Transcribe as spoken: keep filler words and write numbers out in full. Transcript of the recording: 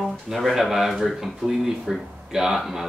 Never have I ever completely forgot my